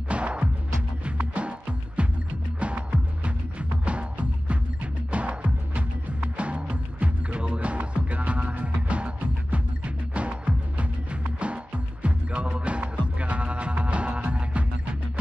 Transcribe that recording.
Gold is the sky. Gold is the sky.